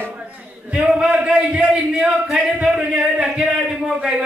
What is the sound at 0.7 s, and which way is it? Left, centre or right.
A man's voice, centre.